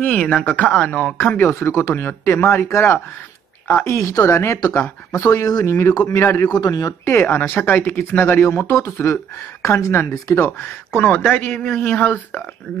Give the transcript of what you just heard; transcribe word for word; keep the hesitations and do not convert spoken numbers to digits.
になんかか、あの、看病することによって、周りから、あ、いい人だねとか、まあ、そういうふうに見るこ、見られることによって、あの、社会的つながりを持とうとする感じなんですけど、この代理ミュンヒハウス、